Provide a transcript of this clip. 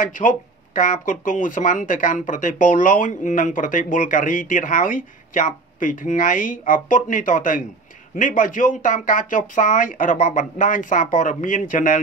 បញ្ឈប់ការផ្គត់ផ្គង់ឧស្ម័នទៅកាន់ប្រទេសប៉ូឡូញនិងប្រទេសប៊ុលហ្គារីទៀតហើយ ចាប់ពីថ្ងៃពុធនេះតទៅ។ នេះបើយោងតាមការចុះផ្សាយរបស់បណ្ដាញសារព័ត៌មាន Channel។